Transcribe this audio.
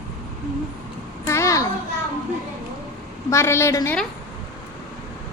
కాయాలి. బర్రెలేడున్నారా?